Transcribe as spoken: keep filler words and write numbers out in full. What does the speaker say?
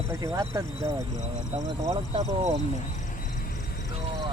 પછી વાત જ જવા દો હવે, તમે તો ઓળખતા તો હો અમને. તો.